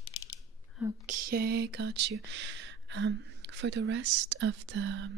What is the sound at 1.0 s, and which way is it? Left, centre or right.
Speech, right.